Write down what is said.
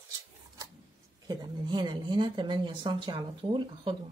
كده من هنا لهنا 8 سنتي على طول، اخدهم.